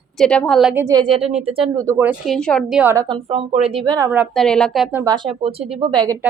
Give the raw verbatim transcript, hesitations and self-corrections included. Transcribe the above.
যেটা ভালো লাগে, যে যেটা নিতে চান দ্রুত করে স্ক্রিনশট দিয়ে অর্ডার কনফার্ম করে দিবেন। আমরা আপনার এলাকায় আপনার বাসায় পৌঁছে দিব। ব্যাগের টাকা।